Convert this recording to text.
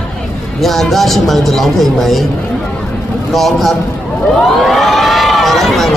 งานราชมังจะร้องเพลงไหม ร้องครับ งานราชมัง